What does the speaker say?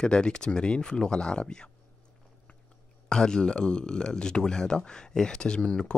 كذلك تمرين في اللغة العربية. هذا الجدول هذا يحتاج منكم.